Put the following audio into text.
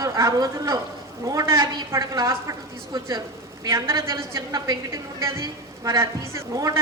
ఆ రోజుల్లో 150 పడకల హాస్పిటల్ తీసుకొచ్చారు. మీ అందరూ తెలుసు, చిన్న పెంకిటిల్లు ఉండేది. మరి అది తీసే 100.